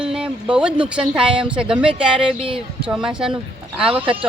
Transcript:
ને બહુ જ નુકસાન થાય એમ છે. ગમે ત્યારે બી ચોમાસાનું આ વખત.